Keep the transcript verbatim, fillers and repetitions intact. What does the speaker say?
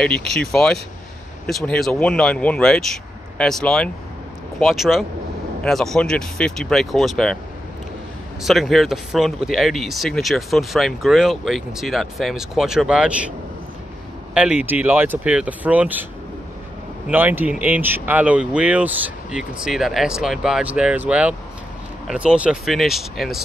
Audi Q five. This one here is a one nine one reg, S-Line, Quattro, and has a hundred fifty brake horsepower. Starting up here at the front with the Audi signature front frame grille, where you can see that famous Quattro badge. L E D lights up here at the front, nineteen inch alloy wheels. You can see that S-Line badge there as well. And it's also finished in the